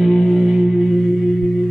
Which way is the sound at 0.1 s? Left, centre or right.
Centre.